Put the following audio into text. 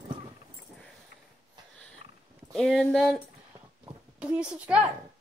And then, please subscribe.